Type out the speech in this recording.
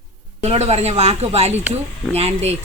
നിങ്ങളോട് പറഞ്ഞ വാക്ക് പാലിച്ചു. ഞാൻ ദേ.